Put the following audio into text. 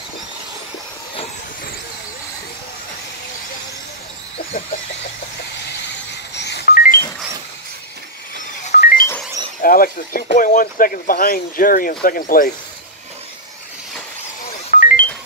Alex is 2.1 seconds behind Jerry in second place.